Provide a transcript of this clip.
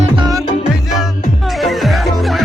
এই যে।